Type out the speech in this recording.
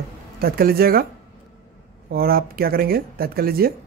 Tight कर लीजिएगा। और आप क्या करेंगे, टाइट कर लीजिए।